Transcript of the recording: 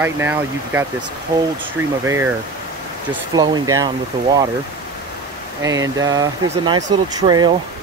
Right now you've got this cold stream of air just flowing down with the water. And there's a nice little trail.